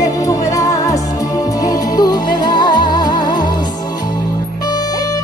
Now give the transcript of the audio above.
Que tú me das, que tú me das.